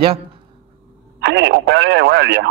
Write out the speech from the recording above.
Sí, upéva rehegua, Elías.